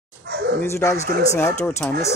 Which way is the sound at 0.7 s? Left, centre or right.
Centre.